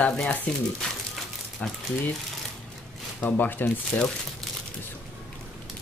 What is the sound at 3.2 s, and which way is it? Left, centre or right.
Speech, left.